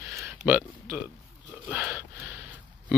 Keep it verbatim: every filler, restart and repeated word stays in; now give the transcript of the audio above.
But uh,